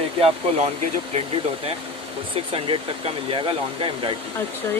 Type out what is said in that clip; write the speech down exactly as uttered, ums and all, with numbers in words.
देखिए आपको लॉन के जो प्रिंटेड होते हैं वो सिक्स हंड्रेड तक का मिल जाएगा लॉन का एम्ब्रॉयडरी। अच्छा।